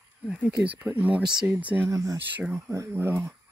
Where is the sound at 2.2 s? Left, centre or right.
Right.